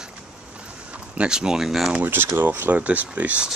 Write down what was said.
Next morning now, we've just got to offload this beast.